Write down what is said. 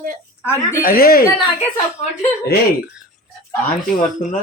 అది అరే. నాకే సపోర్ట్. రే, ఆంటీ పట్టుకుందా.